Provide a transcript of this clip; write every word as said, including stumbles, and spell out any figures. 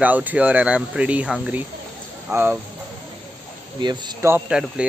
Out here and I'm pretty hungry. Uh, we have stopped at a place.